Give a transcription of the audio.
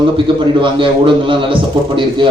Pickup பண்ணிடுவாங்க, ஊடகங்கள்லாம் நல்லா support பண்ணியிருக்கு.